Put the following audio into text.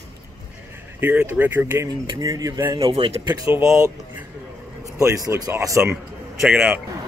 Here at the Retro Gaming Community Event over at the PixelVault. This place looks awesome. Check it out.